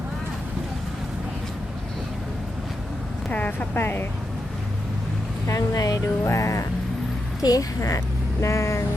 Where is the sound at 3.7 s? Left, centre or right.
Left.